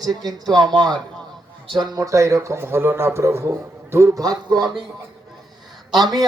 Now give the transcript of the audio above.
কিন্তু আমার জন্মটা এরকম হলো না প্রভু, দুর্ভাগ্য আমি।